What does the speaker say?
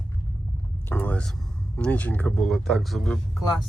Ось. Ніченька була так собі. Клас.